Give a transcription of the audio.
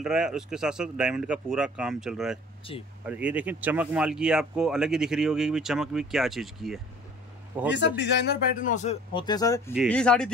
रहा है और उसके साथ साथ डायमंड का पूरा काम चल रहा है जी। और ये देखिए चमक माल की आपको अलग ही दिख रही होगी कि चमक भी क्या चीज़ की है। बहुत ये सब डिजाइनर पैटर्न होते हैं सर। जी। ये साड़ी।